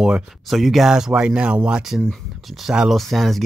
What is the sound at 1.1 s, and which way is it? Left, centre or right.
Speech, right.